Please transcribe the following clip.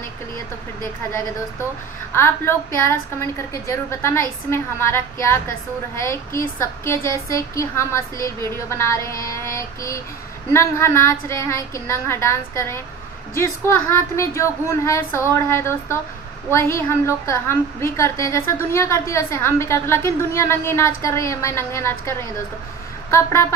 के लिए तो फिर देखा जाएगा। दोस्तों आप लोग प्यारा से कमेंट करके ज़रूर बताना इसमें हमारा क्या कसूर है कि सबके जैसे कि हम अश्लील वीडियो बना रहे हैं, कि नंगा नाच रहे हैं, कि नंगा डांस कर रहे हैं। जिसको हाथ में जो गुण है, सोड़ है दोस्तों, वही हम लोग हम भी करते हैं। जैसे दुनिया करती है वैसे हम भी करते हैं, लेकिन दुनिया नंगे नाच कर रही है, मैं नंगे नाच कर रही हूँ दोस्तों। कपड़ा।